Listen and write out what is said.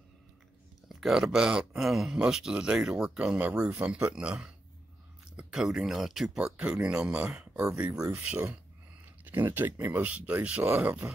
I've got about most of the day to work on my roof. I'm putting a coating, a two-part coating on my RV roof, so it's going to take me most of the day. So I have